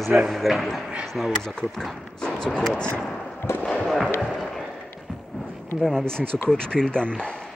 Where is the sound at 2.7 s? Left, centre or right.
Centre.